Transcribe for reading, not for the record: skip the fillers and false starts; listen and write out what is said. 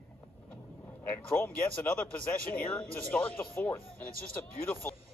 And Chrome gets another possession here to start the fourth. And it's just a beautiful.